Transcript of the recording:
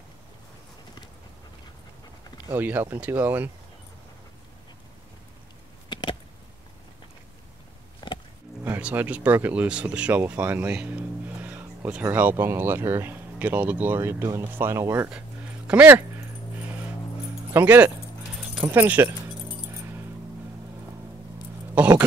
Oh, you helping too, Owen? Alright, so I just broke it loose with the shovel finally. With her help, I'm gonna let her get all the glory of doing the final work. Come here! Come get it! Come finish it! Oh,